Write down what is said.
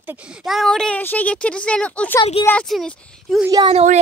Yani oraya şey getirirseniz uçar gidersiniz. Yuh yani oraya.